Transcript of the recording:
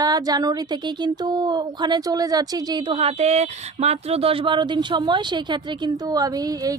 জানুয়ারি থেকেই কিন্তু ওখানে চলে যাচ্ছি, যেহেতু হাতে মাত্র 10-12 দিন সময়, সেই ক্ষেত্রে কিন্তু আমি এই